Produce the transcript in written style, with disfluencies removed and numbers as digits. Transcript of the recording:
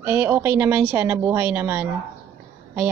Eh, okay naman siya, nabuhay naman.